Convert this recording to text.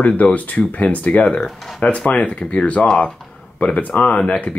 Those two pins together. That's fine if the computer's off, but if it's on, that could be